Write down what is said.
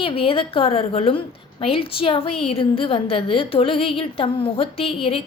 வேதக்காரர்களும் மகிழ்ச்சியாக இருந்து வந்தது. தொழுகையில் தம் முகத்தை.